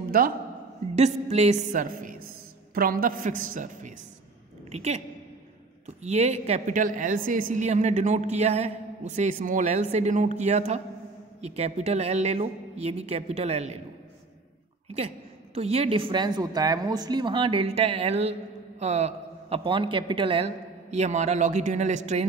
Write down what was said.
The displaced surface from the fixed surface. ठीक है, तो ये कैपिटल एल से इसीलिए हमने डिनोट किया है, उसे स्मॉल एल से डिनोट किया था। ये कैपिटल एल ले लो, ये भी कैपिटल एल ले लो। ठीक है, तो ये डिफरेंस होता है मोस्टली वहाँ delta L upon capital L, ये हमारा लॉन्गिट्यूडनल स्ट्रेन।